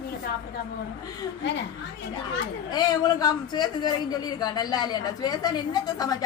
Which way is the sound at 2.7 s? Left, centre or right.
Centre.